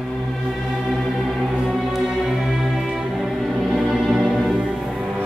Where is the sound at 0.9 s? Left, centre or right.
Centre.